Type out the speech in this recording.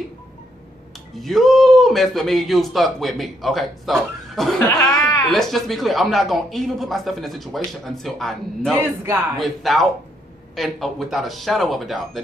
You mess with me, you stuck with me. Okay, so let's just be clear. I'm not going to even put myself in a situation until I know this guy without a shadow of a doubt that